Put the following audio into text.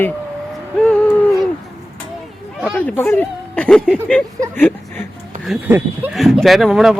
પકડજે, પકડજે. China હમણાં.